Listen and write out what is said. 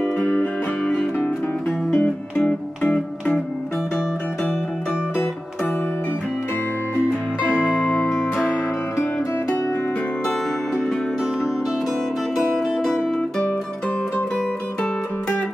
(no speech)